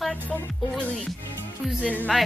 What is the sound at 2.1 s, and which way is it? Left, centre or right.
Speech, centre.